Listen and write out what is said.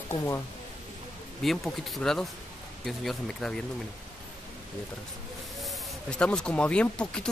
Como a bien poquitos grados. Y un señor se me queda viendo, miren. Ahí atrás. Estamos como a bien poquitos.